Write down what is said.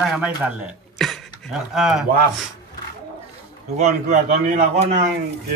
ได้ไม่ทันเลย ว้าว ทุกคนคือตอนนี้เราก็นั่งกิน